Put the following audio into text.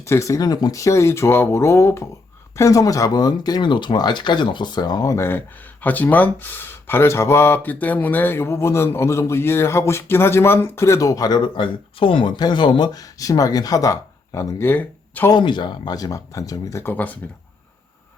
GTX 1660 Ti 조합으로 팬소음을 잡은 gaming 노트북은 아직까지는 없었어요. 네. 하지만 발을 잡았기 때문에 이 부분은 어느 정도 이해하고 싶긴 하지만 그래도 발열, 아니, 소음은, 팬 소음은 심하긴 하다라는 게 처음이자 마지막 단점이 될 것 같습니다.